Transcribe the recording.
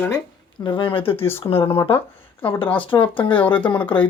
నిర్ణయం అయితే తీసుకున్నారనమాట. కాబట్టి రాష్ట్ర వ్యాప్తంగా ఎవరైతే మనకు రైతు